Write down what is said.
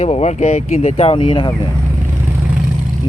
บอกว่าแกกินแต่เจ้านี้นะครับเนี่ย